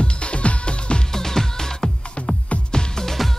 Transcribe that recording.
(no speech)